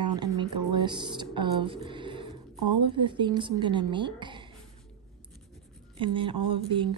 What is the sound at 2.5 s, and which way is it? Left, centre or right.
Speech, right.